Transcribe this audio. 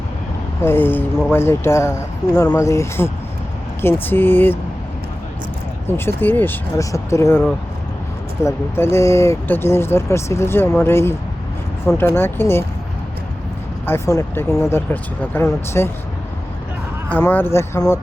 এই মোবাইল এটা নর্মালি কিনছি 330 আর 70 ইউরো লাগবে। তাহলে একটা জিনিস দরকার ছিল যে আমার এই ফোনটা না কিনে আইফোন একটা কেনা দরকার ছিল। কারণ হচ্ছে আমার দেখা মতো।